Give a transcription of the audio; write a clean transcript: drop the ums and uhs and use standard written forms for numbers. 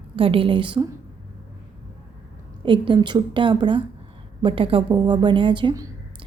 કાઢી લઈશું. એકદમ છૂટા આપણા બટાકા પૌવા બન્યા છે.